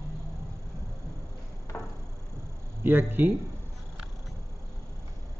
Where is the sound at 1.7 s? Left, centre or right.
Left.